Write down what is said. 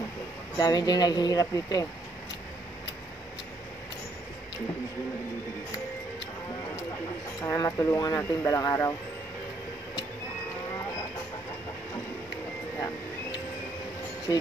Dami din naghihirap dito eh. Sana matulungan natin balang araw. Yeah.